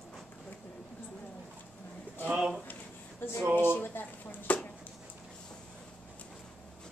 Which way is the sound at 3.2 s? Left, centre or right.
Left.